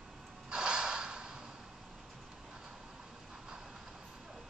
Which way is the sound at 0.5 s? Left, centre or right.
Centre.